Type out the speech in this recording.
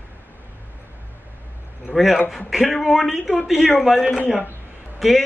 Rueda, qué bonito, tío, madre mía. Qué